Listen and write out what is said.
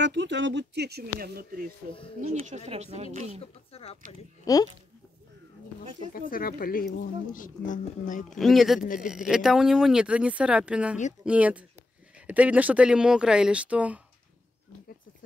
Тут оно будет течь у меня внутри все. Ну ничего страшного, кинем. Поцарапали. Немножко поцарапали его на Нет, это у него нет, это не царапина. Нет? Нет. Это видно, что-то или мокрое, или что.